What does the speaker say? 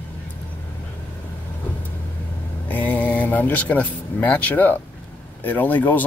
And I'm just going to match it up. It only goes